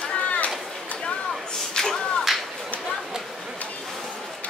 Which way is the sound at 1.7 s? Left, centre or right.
Centre.